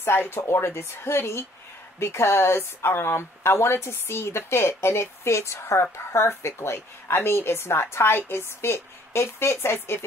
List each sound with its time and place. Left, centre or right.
0.0 s speech: left